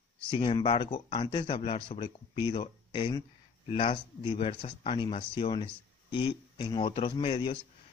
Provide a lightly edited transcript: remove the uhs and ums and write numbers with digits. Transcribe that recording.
Sin embargo, antes de hablar sobre Cupido en las diversas animaciones y en otros medios,